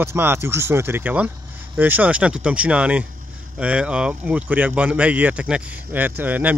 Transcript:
Március 25-e van. Sajnos nem tudtam csinálni a múltkoriakban megígérteknek, mert nem.